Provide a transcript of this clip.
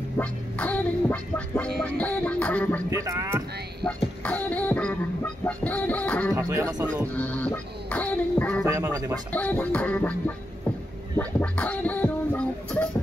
出たー。鳩山さんの鳩山が出ました。